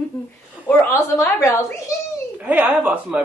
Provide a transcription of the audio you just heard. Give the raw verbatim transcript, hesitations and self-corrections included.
Or awesome eyebrows. Hey, I have awesome eyebrows.